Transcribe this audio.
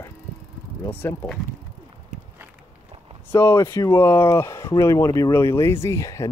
Real simple. So if you really want to be really lazy and